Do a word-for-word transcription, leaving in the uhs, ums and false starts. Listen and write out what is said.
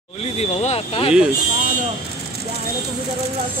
बोली ती बाबा काय. तुम्ही दरवाजा.